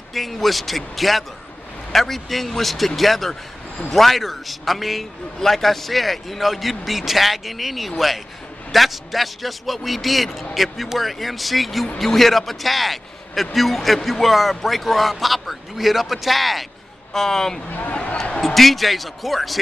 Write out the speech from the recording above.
Everything was together. Everything was together. Writers, I mean, like I said, you know, you'd be tagging anyway. That's just what we did. If you were an MC, you hit up a tag. If you were a breaker or a popper, you hit up a tag. DJs, of course,